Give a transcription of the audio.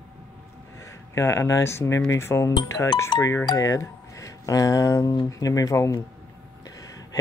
Got a nice memory foam touch for your head. Memory foam.